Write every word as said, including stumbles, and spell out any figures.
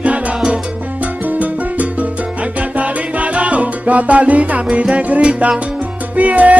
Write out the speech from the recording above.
Ay, Catalina Lao. Catalina, mi negrita, pie.